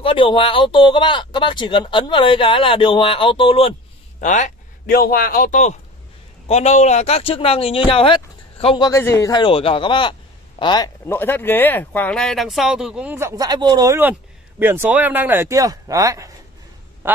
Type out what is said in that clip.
Có điều hòa auto các bác. Các bác chỉ cần ấn vào đây cái là điều hòa auto luôn. Đấy, điều hòa auto. Còn đâu là các chức năng thì như nhau hết, không có cái gì thay đổi cả các bác ạ. Đấy, nội thất ghế khoảng này đằng sau thì cũng rộng rãi vô đối luôn. Biển số em đang để kia. Đấy.